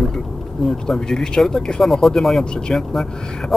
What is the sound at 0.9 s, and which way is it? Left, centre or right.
Speech, centre.